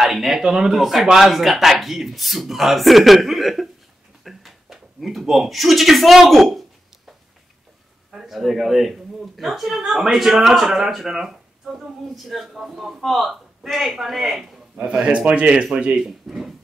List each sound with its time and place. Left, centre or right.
0.0 s speech: centre
8.1 s a man's voice: centre
14.8 s a man's voice: right
16.0 s speech: centre